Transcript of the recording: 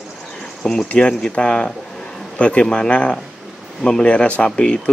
Kemudian kita bagaimana memelihara sapi itu.